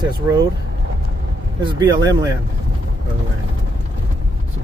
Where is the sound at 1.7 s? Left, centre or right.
Centre.